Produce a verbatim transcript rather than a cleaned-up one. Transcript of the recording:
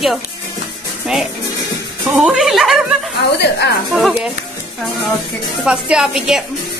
ഊതിയില്ലായിരുന്നു. Okay, first വാപ്പിക്ക്.